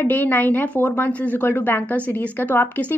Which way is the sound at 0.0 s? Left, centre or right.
Left.